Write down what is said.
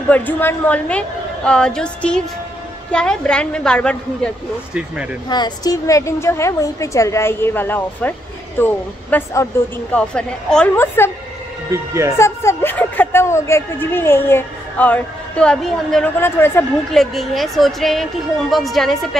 बर्जुमान mall में जो Steve क्या है ब्रांड में बार बार भूल जाती हूँ, स्टीव मैडन। हाँ, स्टीव मैडन जो है वहीं पे चल रहा है ये वाला ऑफर। तो बस और 2 दिन का ऑफर है, ऑलमोस्ट सब बिक गया, सब खत्म हो गया, कुछ भी नहीं है। और तो अभी हम दोनों को ना थोड़ा सा भूख लग गई है, सोच रहे हैं कि होम बॉक्स जाने से पहले।